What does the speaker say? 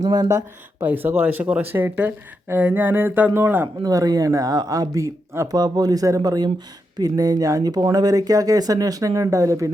വേണ്ട, പൈസ കുറേശ്ശെ കുറേശ്ശെയായിട്ട് ഞാൻ തന്നോളാം എന്ന് പറയുകയാണ് അബി. അപ്പോൾ ആ പോലീസുകാരൻ പറയും, പിന്നെ ഞാൻ ഇനി പോണ വരയ്ക്ക് ആ കേസ് അന്വേഷണങ്ങൾ ഉണ്ടാവില്ല, പിന്നെ.